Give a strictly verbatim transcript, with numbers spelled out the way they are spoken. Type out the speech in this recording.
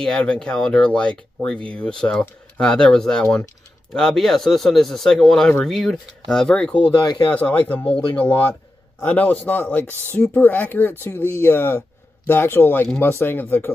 Advent calendar like review. So uh, there was that one. Uh, but yeah, so this one is the second one I've reviewed. Uh, very cool diecast. I like the molding a lot. I know it's not like super accurate to the uh, the actual like Mustang of the